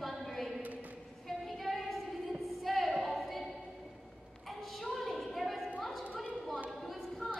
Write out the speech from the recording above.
Bunbury, whom he goes to visit so often. And surely there is much good in one who is kind.